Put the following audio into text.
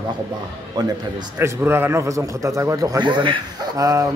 Ba go ba on a pedestal. Eish, bro, ga no fetsa nkgothatsa kwa tlo kgaketsane.